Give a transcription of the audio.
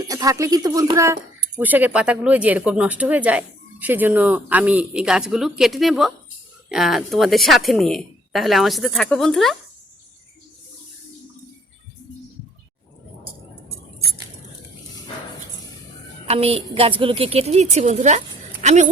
থাকলে কিন্তু বন্ধুরা পুঁইশাকের পাতাগুলো যে এরকম নষ্ট হয়ে যায়, সেজন্য আমি এই গাছগুলো কেটে নেব তোমাদের সাথে নিয়ে। তাহলে আমার সাথে থাকো বন্ধুরা। আমি গাছগুলোকে কেটে নিচ্ছি বন্ধুরা। আমি।